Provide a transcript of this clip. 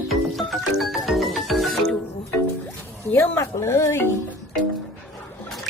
นี่ให้ดู เยอะมากเลย